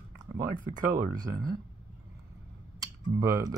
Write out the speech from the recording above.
I like the colors in it, but